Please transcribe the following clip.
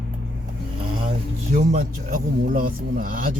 아, 기온만 조금 올라갔으면 아주.